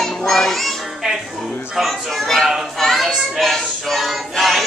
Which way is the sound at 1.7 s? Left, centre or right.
Centre.